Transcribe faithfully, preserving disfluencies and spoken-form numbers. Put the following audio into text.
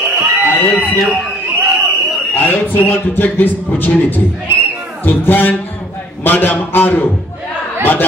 I also, I also want to take this opportunity to thank Madam Aro. Madam.